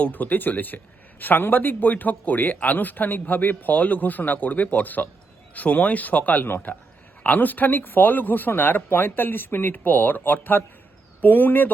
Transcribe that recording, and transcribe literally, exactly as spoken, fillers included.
Out হতে চলেছে। সাংবাদিক বৈঠক করে আনুষ্ঠানিকভাবে ফল ঘোষণা করবে পর্ষদ। সময় সকাল নটা। আনুষ্ঠানিক ফল ঘোষণার পঁয়তাল্লিশ মিনিট পর, অর্থাৎ পৌনে।